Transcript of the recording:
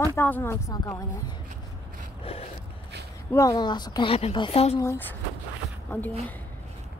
1,000 likes, I'll go in it. We all know that's not gonna happen, but 1,000 likes, I'll do it.